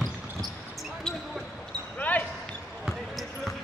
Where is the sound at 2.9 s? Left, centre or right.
Centre.